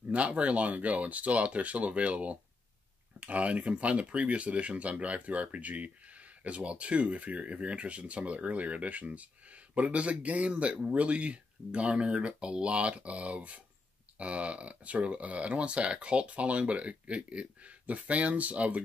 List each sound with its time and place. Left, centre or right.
0.0 s speech: right